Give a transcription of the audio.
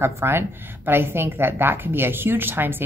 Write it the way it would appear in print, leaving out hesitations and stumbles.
Up front, but I think that that can be a huge time saver.